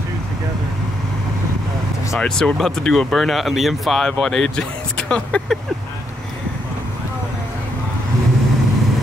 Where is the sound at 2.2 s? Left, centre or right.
Centre.